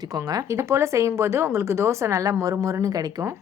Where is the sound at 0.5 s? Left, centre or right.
Right.